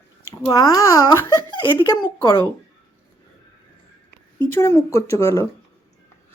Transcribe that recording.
Wow, এদিকে মুখ করো, পিছনে মুখ করছো গেল।